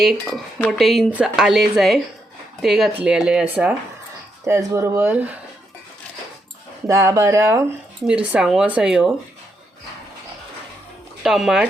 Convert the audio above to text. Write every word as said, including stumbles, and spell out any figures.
एक मोठे इंच आले जाय ते घातलेले आसा. त्याच बरोबर धा बारा मिरसांगो आसा ह्यो, टमाट.